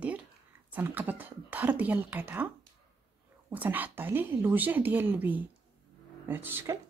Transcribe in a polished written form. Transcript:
ندير تنقبط الظهر ديال القطعة وتنحط عليه الوجه ديال ال biais بهذا الشكل.